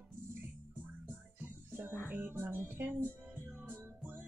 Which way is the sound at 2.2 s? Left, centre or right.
Right.